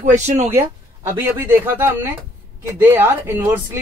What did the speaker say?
Question हो गया। अभी अभी देखा था हमने कि they are inversely.